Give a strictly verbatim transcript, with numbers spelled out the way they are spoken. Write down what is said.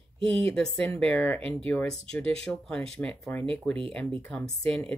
He, the sin bearer, endures judicial punishment for iniquity and becomes sin.